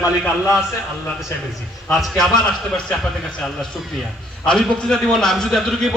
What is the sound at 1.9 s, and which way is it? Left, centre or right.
Speech, centre.